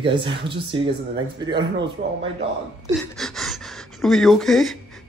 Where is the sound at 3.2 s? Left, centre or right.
Centre.